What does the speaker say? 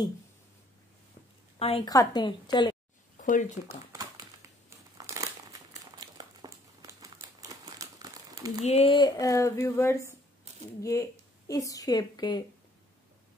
आए खाते हैं, चले खुल चुका। ये व्यूवर्स, ये इस शेप के।